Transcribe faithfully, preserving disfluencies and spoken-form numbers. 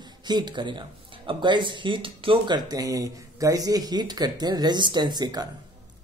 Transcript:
Heat करेगा। अब guys heat क्यों करते हैं ये? गाइस ये हीट करते हैं रेजिस्टेंस के कारण।